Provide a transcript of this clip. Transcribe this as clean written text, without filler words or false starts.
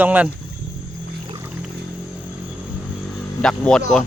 ต้องกัน ดักวอดก่อน